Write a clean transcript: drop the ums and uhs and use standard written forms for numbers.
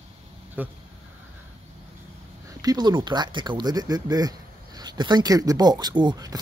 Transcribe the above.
So, people are no practical. They think out the box. Oh, they